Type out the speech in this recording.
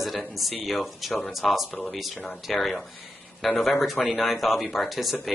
President and CEO of the Children's Hospital of Eastern Ontario. And on November 29th, I'll be participating.